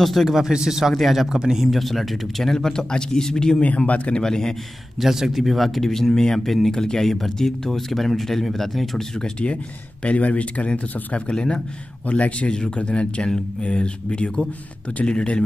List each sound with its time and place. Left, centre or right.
0.0 s speech: centre
0.4 s speech: centre
1.3 s speech: centre
1.7 s speech: centre
3.6 s a man's voice: left
4.2 s speech: centre
5.0 s speech: centre
10.0 s a man's voice: left
12.1 s speech: left